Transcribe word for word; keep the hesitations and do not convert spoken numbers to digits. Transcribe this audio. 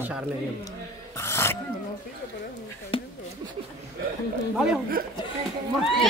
Echarme bien.